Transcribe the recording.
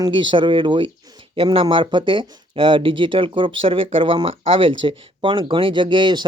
ખાનગી સર્વે હોય એમના મારફતે ડિજિટલ ક્રોપ સર્વે કરવામાં આવેલ છે, પણ ઘણી જગ્યાએ.